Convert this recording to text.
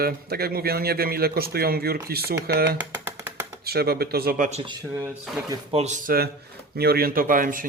Tak jak mówię, no nie wiem, ile kosztują wiórki suche. Trzeba by to zobaczyć w sklepie w Polsce. Nie orientowałem się.